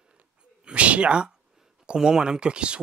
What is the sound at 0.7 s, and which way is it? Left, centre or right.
Speech, right.